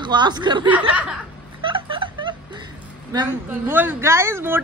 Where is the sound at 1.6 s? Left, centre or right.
Centre.